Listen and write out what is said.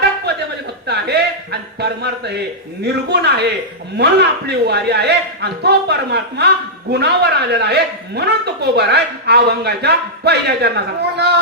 पदेमध्ये भक्त आहे आणि परमार्थ हे निर्गुण आहे, म्हणून आपली वारी आहे. आणि तो परमात्मा गुणावर आलेला आहे, म्हणून तो कोबर आहे. अभंगाच्या पहिल्या चरणाचा.